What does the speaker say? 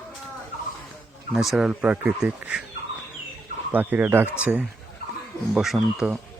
Natural প্রাকৃতিক পাখিরা ডাকছে, বসন্ত।